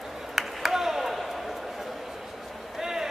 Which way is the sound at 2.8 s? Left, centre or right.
Centre.